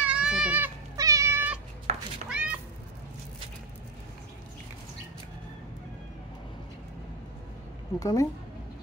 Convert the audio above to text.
You coming?